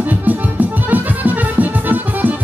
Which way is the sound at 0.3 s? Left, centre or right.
Right.